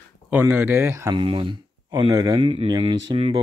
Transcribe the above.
오늘의 한문. 오늘은 명심보.